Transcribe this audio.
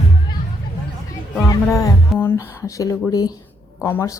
তো আমরা এখন শিলিগুড়ি কমার্স।